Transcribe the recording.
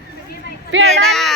Peda.